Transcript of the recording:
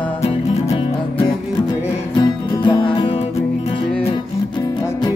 I give you praise. The battle rages. I give